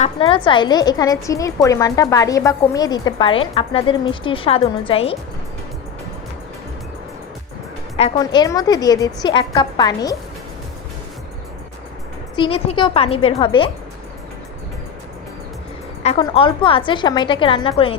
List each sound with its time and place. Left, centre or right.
0.0 s a woman's voice: left
7.9 s a woman's voice: left
12.4 s a woman's voice: left
16.0 s a woman's voice: left